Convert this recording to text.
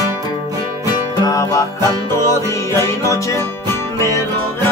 Trabajando día y noche me.